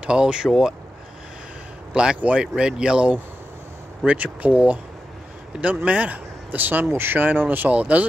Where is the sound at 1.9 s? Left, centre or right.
Centre.